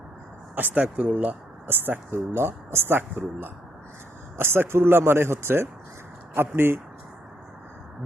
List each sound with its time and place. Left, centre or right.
0.5 s speech: right
1.1 s speech: right